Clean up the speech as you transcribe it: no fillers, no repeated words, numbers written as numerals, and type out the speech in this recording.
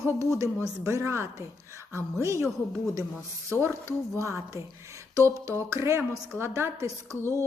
Будемо збирати, а ми його будемо сортувати. Тобто окремо складати скло.